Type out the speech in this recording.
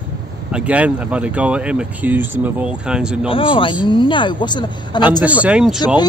Again, I've had a go at him, accused him of all kinds of nonsense. Oh, I know. And the same troll.